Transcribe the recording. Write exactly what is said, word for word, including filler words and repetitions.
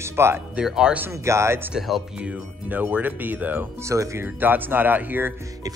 Spot. There are some guides to help you know where to be though. So if your dot's not out here, if